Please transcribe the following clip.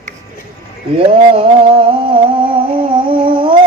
يا.